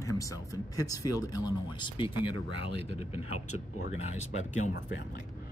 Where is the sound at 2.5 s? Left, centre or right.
Right.